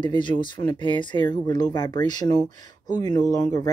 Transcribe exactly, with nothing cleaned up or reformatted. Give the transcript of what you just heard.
Individuals from the past here who were low vibrational, who you no longer